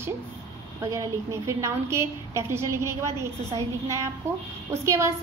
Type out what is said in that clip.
वगैरह लिखने। फिर नाउन के डेफिनेशन लिखने के बाद ये एक्सरसाइज लिखना है आपको। उसके बाद।